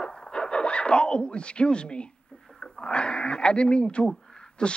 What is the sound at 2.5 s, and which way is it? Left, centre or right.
Speech, left.